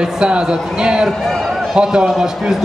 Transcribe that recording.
Egy százat nyert, hatalmas küzdő.